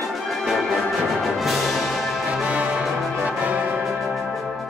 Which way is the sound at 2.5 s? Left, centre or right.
Right.